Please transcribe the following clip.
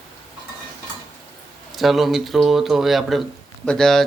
ચાલો મિત્રો, તો હવે આપણે બધા.